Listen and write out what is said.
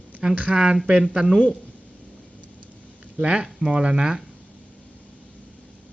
อังคารเป็นตนุ และมรณะ